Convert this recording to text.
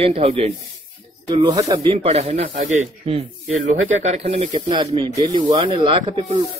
10,000। तो लोहा का बीम पड़ा है ना आगे, ये लोहे के कारखाने में कितना आदमी डेली 1 लाख पीपल।